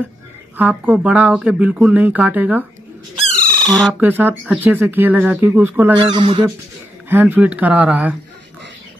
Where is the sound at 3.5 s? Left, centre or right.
Centre.